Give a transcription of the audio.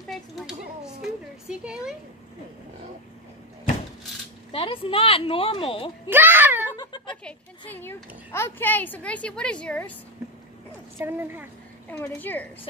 Compared to my scooter. See, Kaylee? That is not normal. Got him! Okay, continue. Okay, so Gracie, what is yours? 7.5. And what is yours?